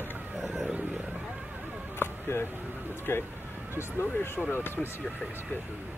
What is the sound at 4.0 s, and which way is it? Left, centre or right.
Speech, left.